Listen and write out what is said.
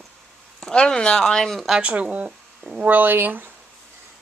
Other than that, I'm actually really